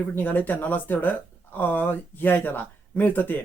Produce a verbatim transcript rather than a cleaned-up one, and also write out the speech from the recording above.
निघाले त्यांनाच तेवढं अं, हे आहे, त्याला मिळतं ते.